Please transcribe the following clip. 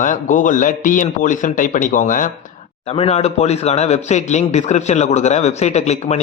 கூகுளில் TN போலீஸ்னு type பண்ணிக்கோங்க. Tamil Nadu போலீஸ்க்கான website link டிஸ்கிரிப்ஷனில் கொடுக்குறேன். வெப்சைட்டை கிளிக் பண்ணி.